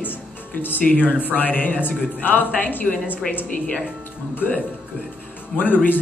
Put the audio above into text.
Good to see you here on a Friday. That's a good thing. Oh, thank you, and it's great to be here. Well, good, good. One of the reasons